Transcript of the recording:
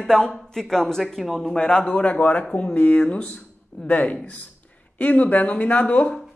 Então, ficamos aqui no numerador agora com menos 10. E no denominador,